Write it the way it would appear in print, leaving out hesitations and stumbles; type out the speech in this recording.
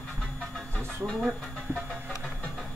Does this one work?